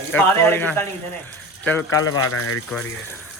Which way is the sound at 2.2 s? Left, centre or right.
Left.